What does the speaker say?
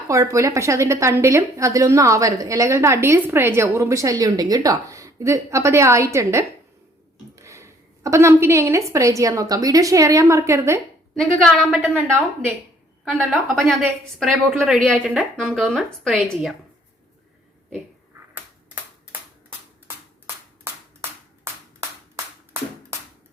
കുഴപ്പമില്ല. പക്ഷെ അതിന്റെ തണ്ടിലും അതിലൊന്നും ആവരുത്. ഇലകളുടെ അടിയിൽ സ്പ്രേ ചെയ്യാം ഉറുമ്പ് ശല്യം ഉണ്ടെങ്കിൽ കേട്ടോ. ഇത് അപ്പം അതേ ആയിട്ടുണ്ട്. അപ്പം നമുക്കിനി എങ്ങനെ സ്പ്രേ ചെയ്യാൻ നോക്കാം. വീഡിയോ ഷെയർ ചെയ്യാൻ മറക്കരുത്. നിങ്ങൾക്ക് കാണാൻ പറ്റുന്നുണ്ടാവും, ദേ കണ്ടല്ലോ. അപ്പം ഞാൻ ദേ spray bottle ready ആയിട്ടുണ്ട്. നമുക്കതൊന്ന് സ്പ്രേ ചെയ്യാം.